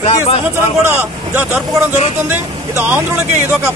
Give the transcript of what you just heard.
ప్రతి సంవత్సరం కూడా జరుపుకోవడం జరుగుతుంది. ఇది ఆంధ్రులకి ఇదొక.